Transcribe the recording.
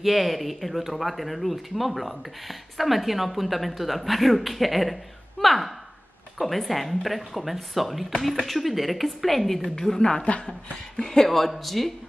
Ieri, e lo trovate nell'ultimo vlog, stamattina ho appuntamento dal parrucchiere, ma come sempre, come al solito, vi faccio vedere che splendida giornata è oggi.